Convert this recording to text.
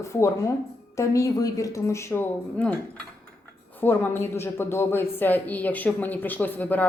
Форму та мій вибір, тому що, ну, форма мені дуже подобається, і якщо б мені прийшлось вибирати.